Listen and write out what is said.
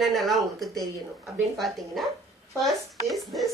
என்னென்னலாம் உங்களுக்கு தெரியணும் அப்படின்னு பார்த்தீங்கன்னா, first is this.